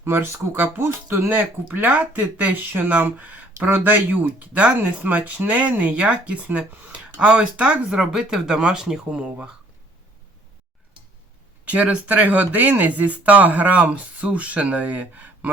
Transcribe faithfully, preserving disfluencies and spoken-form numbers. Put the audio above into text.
Морську капусту, не купляти те, що нам продають, да, несмачне, неякісне, а ось так зробити в домашніх умовах. Через три години зі ста грам сушеної.